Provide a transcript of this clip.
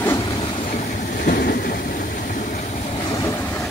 (no speech)